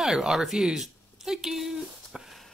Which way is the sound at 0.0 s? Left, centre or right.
Centre.